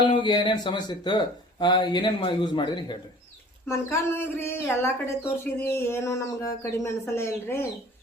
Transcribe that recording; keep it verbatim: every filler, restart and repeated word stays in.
ನೋವಿಗೆ ಏನೇನು ಸಮಸ್ಯೆ ಇತ್ತು, ಆ, ಏನೇನ್ ಯೂಸ್ ಮಾಡಿದ್ರಿ ಹೇಳ್ರಿ. ಮೊಣ್ಕಾಲ್ ನೋವಿಗ್ರಿ ಎಲ್ಲಾ ಕಡೆ ತೋರ್ಸಿದ್ವಿ, ಏನು ನಮ್ಗೆ ಕಡಿಮೆ ಅನ್ಸಲೇ ಇಲ್ರಿ.